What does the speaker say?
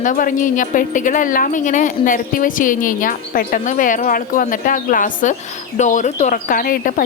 എന്ന് പറഞ്ഞു കഴിഞ്ഞാൽ പെട്ടികളെല്ലാം ഇങ്ങനെ നിരത്തി വെച്ച് കഴിഞ്ഞ് കഴിഞ്ഞാൽ പെട്ടെന്ന് വേറെ ആൾക്ക് വന്നിട്ട് ആ ഗ്ലാസ് ഡോറ് തുറക്കാനായിട്ട്.